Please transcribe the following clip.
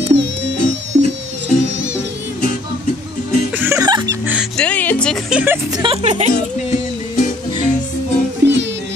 Dude, you're tickling my stomach.